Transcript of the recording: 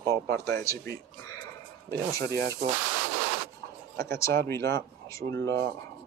Po' partecipi. Vediamo se riesco a cacciarvi là sul.